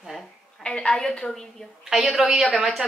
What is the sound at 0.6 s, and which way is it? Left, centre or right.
Speech, left.